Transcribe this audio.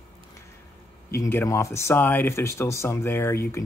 You can get them off the side if there's still some there. You can